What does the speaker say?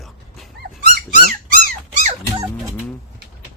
그죠?